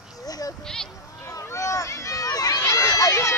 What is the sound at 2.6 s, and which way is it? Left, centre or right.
Run, left.